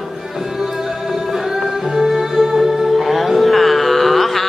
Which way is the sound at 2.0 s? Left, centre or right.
Centre.